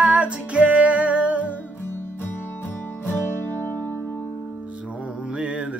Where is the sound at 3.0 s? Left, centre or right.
Left.